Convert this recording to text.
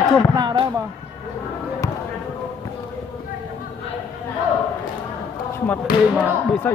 ធម្មតាដែរបាទឆ្មាត់ហេមកបិសា។